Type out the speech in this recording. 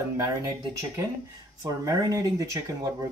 And marinate the chicken. For marinating the chicken, what we're